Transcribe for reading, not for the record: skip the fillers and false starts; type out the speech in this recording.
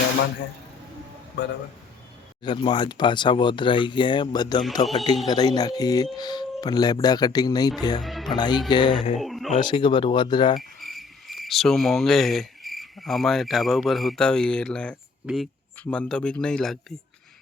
મહેમાન હે, બરાબર. ઘરમાં આજ પાછા બોદરા આવી ગયા. બદામ તો કટિંગ કરાવી નાખી, પણ લેબડા કટિંગ નહીં થયા, પણ આવી ગયા હે. હવે શી ખબર વોદરા શું મોંઘે હે. અમારે ઢાબા ઉપર હોતા હોઈએ એટલે બીક, મન તો બીક નહીં લાગતી.